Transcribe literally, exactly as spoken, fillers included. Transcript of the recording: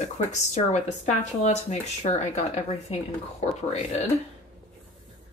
A quick stir with the spatula to make sure I got everything incorporated.